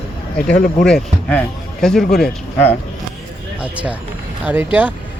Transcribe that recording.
এটা হলো গুড়ের? হ্যাঁ। খেজুর গুড়ের? হ্যাঁ। আচ্ছা, আর এটা?